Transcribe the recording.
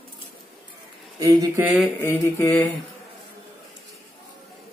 এইদিকে এইদিকে।